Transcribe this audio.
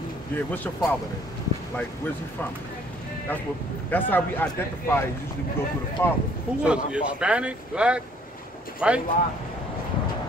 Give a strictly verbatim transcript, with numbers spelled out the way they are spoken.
Yeah, what's your father then? Like, where's he from? That's what. That's how we identify. Usually we go through the father. Who was he? Hispanic, black, white?